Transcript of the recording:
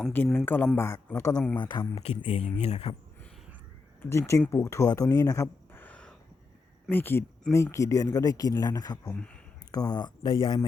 ของกินมันก็ลำบากเราก็ต้องมาทำกินเองอย่างนี้แหละครับ จริง ๆ ปลูกถั่วตรงนี้นะครับ ไม่กี่เดือนก็ได้กินแล้วนะครับ ผมก็ได้ย้ายมา